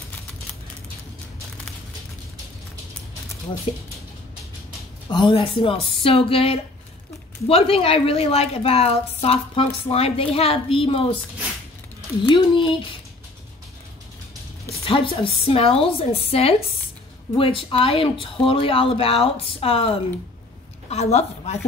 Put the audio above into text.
Let's see. Oh, that smells so good. One thing I really like about Softpunk Slime, they have the most unique types of smells and scents, which I am totally all about. I love them. I think